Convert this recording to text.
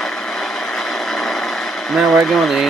Now we're going to